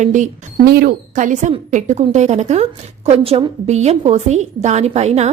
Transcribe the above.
మీరు కలిసం పెట్టుకుంటే కనుక కొంచెం బియ్యం పోసి దానిపైన